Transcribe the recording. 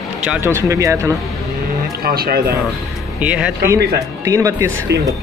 464 में भी आया था ना? हाँ शायद आया। हाँ, ये है 332।